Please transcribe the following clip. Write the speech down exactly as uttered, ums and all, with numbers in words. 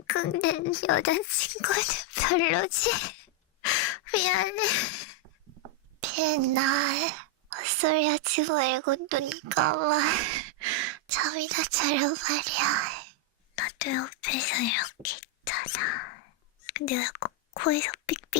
근데 여자친구는 별로지. 미안해. 비엔나, 헛소리 하지 말고 눈 감아. 잠이나 자라 말이야. 나도 옆에서 이렇게 있잖아. 근데 왜 꼭 코에서 삑삑.